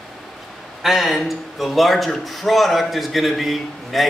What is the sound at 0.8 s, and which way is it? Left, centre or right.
A man's voice, centre.